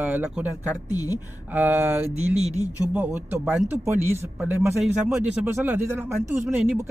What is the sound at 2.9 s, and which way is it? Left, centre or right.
Speech, centre.